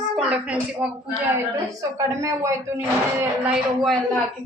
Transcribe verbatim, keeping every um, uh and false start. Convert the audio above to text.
ಮುಗಿಸ್ಕೊಂಡೆ friends. ಇವಾಗ ಪೂಜೆ ಆಯಿತು. ಸೊ ಕಡಿಮೆ ಹೂವು ಆಯಿತು. ನಿನ್ನೆ ಎಲ್ಲ ಇರೋ ಹೂವು ಎಲ್ಲ ಹಾಕಿ.